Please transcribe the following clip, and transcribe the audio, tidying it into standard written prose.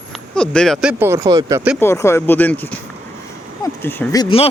Тут дев'ятиповерхові, п'ятиповерхові будинки. От такі відносно.